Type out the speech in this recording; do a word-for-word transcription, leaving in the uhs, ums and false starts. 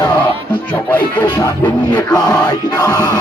সবাইকে সাথে নিয়ে খাই।